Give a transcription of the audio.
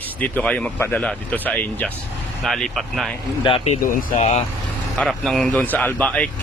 Dito kayo magpadala dito sa Injas. Nalipat na. Dati doon sa harap ng doon sa Albaik.